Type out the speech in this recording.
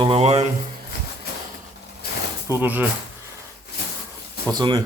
Заливаємо. Тут уже пацани.